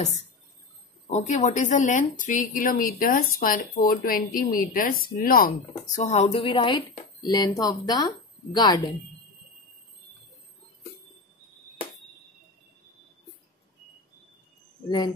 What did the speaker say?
Okay, what is the length? 3 kilometers 420 meters long. So how do we write length of the garden? Length.